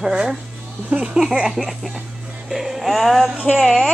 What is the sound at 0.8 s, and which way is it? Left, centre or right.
Speech, right.